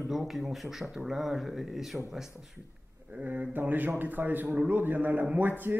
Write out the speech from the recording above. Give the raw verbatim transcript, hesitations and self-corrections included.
D'eau qui vont sur Châteaulin et sur Brest ensuite. Euh, dans les gens qui travaillent sur l'eau lourde, il y en a la moitié.